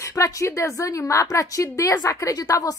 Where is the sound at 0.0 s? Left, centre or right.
Left.